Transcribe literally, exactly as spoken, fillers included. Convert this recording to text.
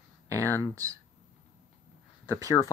And the purified.